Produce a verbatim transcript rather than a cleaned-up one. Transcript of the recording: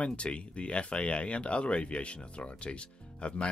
The F A A and other aviation authorities have